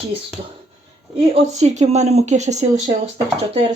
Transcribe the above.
Тісто. І от стільки в мене муки ще сі лишилось, тих 4.